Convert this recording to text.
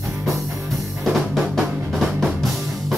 (no speech)